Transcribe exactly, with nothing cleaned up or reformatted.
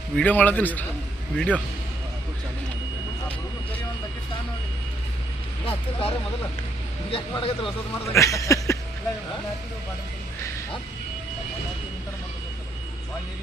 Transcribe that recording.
Video ಮಾಡತ್ತೀನಿ sir, video. ಮೊದಲು ಹಿಂಗೆ ಯಾಕೆ ಮಾಡಕತ್ರಿ ಹೊಸದು ಮಾಡ್ದಾಗ?